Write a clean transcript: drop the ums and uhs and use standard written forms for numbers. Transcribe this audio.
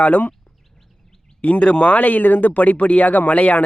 இன்று மாலையிலிருந்து படிப்படியாக மழையான.